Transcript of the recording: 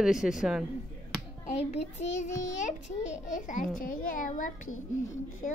Session. A B C D E F G H I J K L M P Q.